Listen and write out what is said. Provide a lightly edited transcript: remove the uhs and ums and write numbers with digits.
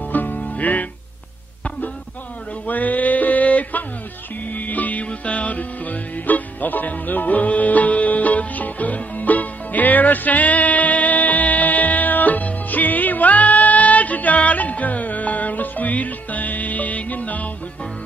In far away, while she was out at play, lost in the woods, she couldn't hear a sound. She was a darling girl, the sweetest thing in all the world.